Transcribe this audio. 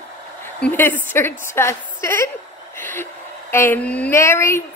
Mr. Justin and Mary.